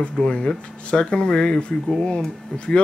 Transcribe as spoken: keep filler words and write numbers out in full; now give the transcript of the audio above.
Of doing it. Second way, if you go on, if you